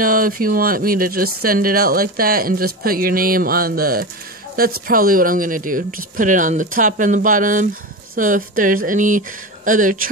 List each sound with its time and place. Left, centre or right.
0.0 s speech: right